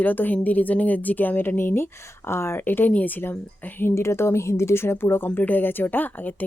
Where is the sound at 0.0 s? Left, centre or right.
Left.